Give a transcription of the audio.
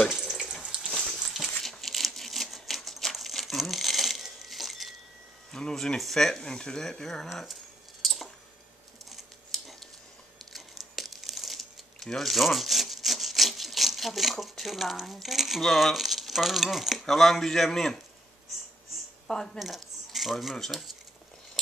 I don't know if there's any fat into that there or not. Yeah, it's done. Probably cooked too long, is it? Well, I don't know. How long did you have it in? 5 minutes. 5 minutes, eh?